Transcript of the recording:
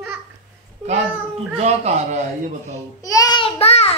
कहाँ तू जा कहाँ रहा है ये बताओ। ये।